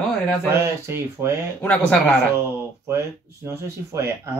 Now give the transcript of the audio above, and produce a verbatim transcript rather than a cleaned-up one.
¿No? Era fue, sí, fue una cosa rara. Fue, no sé si fue.